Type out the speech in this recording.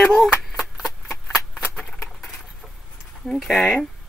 Okay.